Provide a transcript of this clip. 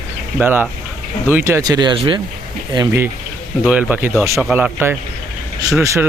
বেলা 2টায় ছেড়ে আসবে এমভি দোয়েল পাখি 10। সকাল 8টায় সুরেশ্বরের।